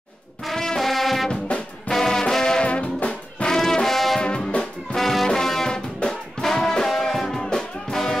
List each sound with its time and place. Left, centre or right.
0.5 s music: centre
2.6 s music: left
3.4 s brass instrument: centre
4.2 s music: left
4.9 s music: centre